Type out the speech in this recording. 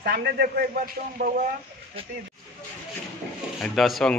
सामने देखो एक बार तुम बउआ। दर्शक।